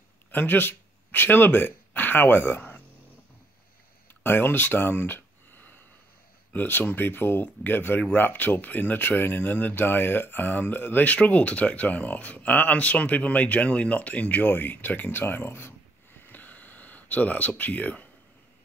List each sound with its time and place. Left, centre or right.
0.3 s speech: left
4.2 s a sound: left
6.5 s speech: left
11.1 s speech: left